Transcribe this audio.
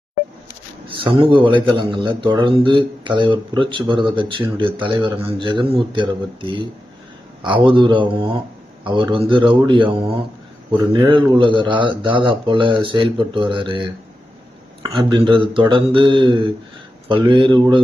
சமூக வலைதளங்களில் தொடர்ந்து தலைவர் புரட்சி பாரத கட்சியினுடைய தலைவர் அண்ணன் ஜெகன்மூர்த்தியாரை பற்றி அவதூறாகவும் அவர் வந்து ரவுடியாகவும் ஒரு நிழல் உலக தாதா போல செயல்பட்டு வராரு அப்படின்றது தொடர்ந்து பல்வேறு ஊடக.